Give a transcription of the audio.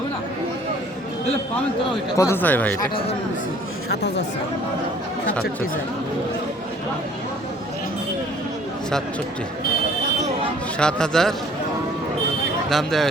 কত চাই ভাই এটা? 7,000। 67। 67, 7,000 দাম দেওয়া।